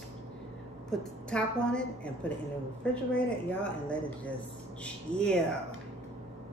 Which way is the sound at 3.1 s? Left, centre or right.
Centre.